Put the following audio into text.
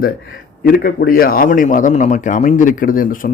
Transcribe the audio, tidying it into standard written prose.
இருக்கக்கூடிய ஆவணி மாதம் நமக்கு அமைந்திருக்கிறது என்று சொன்ன.